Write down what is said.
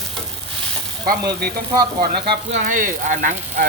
ปลาหมึกนี่ต้องทอดก่อนนะครับ เพื่อให้หนัง